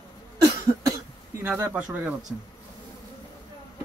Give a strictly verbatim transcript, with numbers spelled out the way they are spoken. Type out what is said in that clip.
তিন হাজার পাঁচশো টাকা পাচ্ছেন।